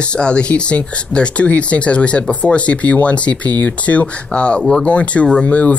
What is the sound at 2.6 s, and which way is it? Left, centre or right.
Speech, left.